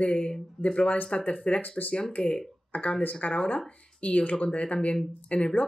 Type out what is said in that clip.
De probar esta tercera expresión que acaban de sacar ahora y os lo contaré también en el blog.